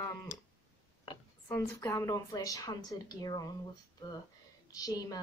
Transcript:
Sons of Garmadon slash Hunted gear on with the Chima